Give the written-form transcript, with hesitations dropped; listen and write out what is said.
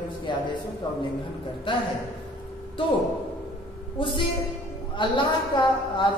उसके आदेशों का उल्लंघन करता है तो उसे अल्लाह का।